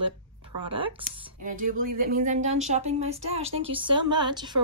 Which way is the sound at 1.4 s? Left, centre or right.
Right.